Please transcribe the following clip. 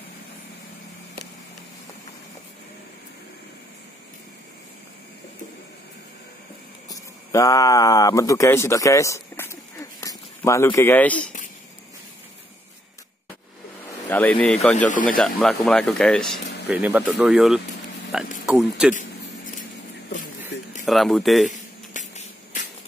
Nah, metu guys, itu guys. Makhluk guys. Kali ini koncoku ngejak mlaku-mlaku guys. Ini patuk tuyul, tak kuncit rambutnya.